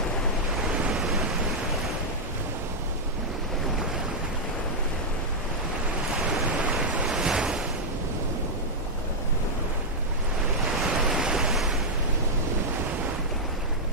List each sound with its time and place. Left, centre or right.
6.6 s waves: centre
10.8 s waves: centre